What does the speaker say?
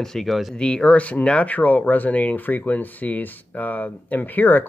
Goes. The Earth's natural resonating frequencies empirically.